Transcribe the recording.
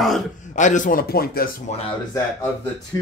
I just want to point this one out, is that of the